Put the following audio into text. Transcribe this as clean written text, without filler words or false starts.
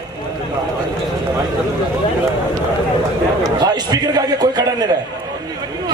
हाँ, स्पीकर के आगे कोई खड़ा नहीं रहे।